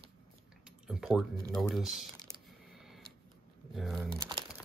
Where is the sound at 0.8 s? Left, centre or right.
Centre.